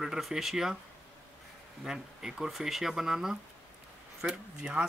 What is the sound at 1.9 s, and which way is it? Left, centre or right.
Speech, centre.